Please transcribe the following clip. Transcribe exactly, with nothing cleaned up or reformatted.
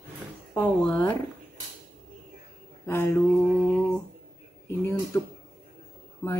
Power. Lalu ini untuk.